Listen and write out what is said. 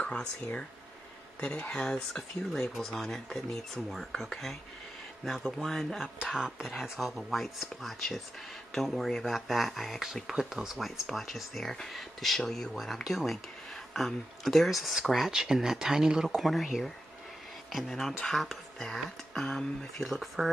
Across here that it has a few labels on it that need some work, okay? Now the one up top that has all the white splotches, don't worry about that. I actually put those white splotches there to show you what I'm doing. There is a scratch in that tiny little corner here. And then on top of that, if you look further,